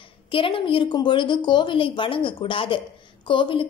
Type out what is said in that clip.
கிரணம் இருக்கும் பொழுது கோவிலை வணங்கக்கூடாது. கோவிலுக்கு